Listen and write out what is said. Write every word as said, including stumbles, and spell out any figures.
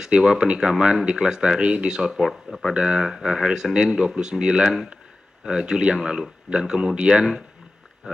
Peristiwa penikaman di kelas tari di Southport pada hari Senin dua puluh sembilan Juli yang lalu. Dan kemudian